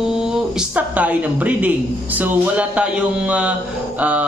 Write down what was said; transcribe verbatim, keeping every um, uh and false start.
stop tayo ng breeding. So wala tayong uh, uh,